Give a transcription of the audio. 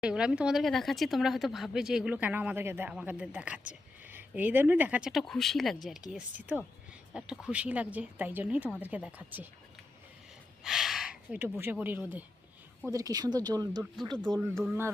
এগুলো আমি তোমাদেরকে দেখাচ্ছি, তোমরা হয়তো ভাববে যে এগুলো কেন আমাকে দেখাচ্ছে। এই জন্যই দেখাচ্ছে, একটা খুশি লাগছে আর কি, এসছি তো একটা খুশি লাগছে, তাই জন্যই তোমাদেরকে দেখাচ্ছি। একটু বসে পড়ি রোদে। ওদের কি সুন্দর দুটো দোলনা।